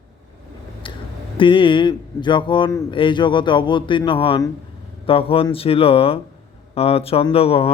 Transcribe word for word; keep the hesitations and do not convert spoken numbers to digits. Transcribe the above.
তিনি যখন এই জগতে অবতীর্ণ হন তখন ছিল চন্দ্রগ্রহণ।